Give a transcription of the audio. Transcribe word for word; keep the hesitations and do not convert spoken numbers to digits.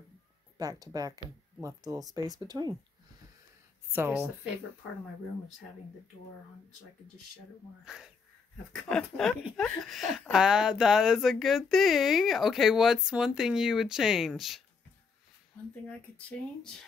back to back and left a little space between. So I guess the favorite part of my room is having the door on so I could just shut it when I have company. uh, that is a good thing. Okay, what's one thing you would change? One thing I could change?